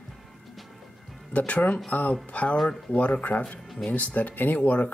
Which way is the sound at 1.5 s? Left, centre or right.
Left.